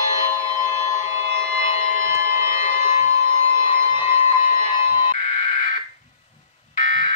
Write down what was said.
(no speech)